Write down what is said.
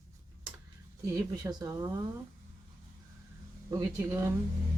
뒤집으셔서 여기 지금.